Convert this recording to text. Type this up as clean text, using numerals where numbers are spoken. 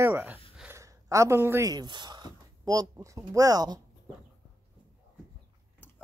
I believe. Well.